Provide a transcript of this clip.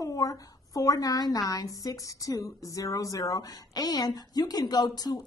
499-6200. And you can go to